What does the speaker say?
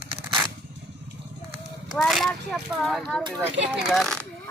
વાર લાગશે પણ. તૂટી જાય, તૂટી જાય.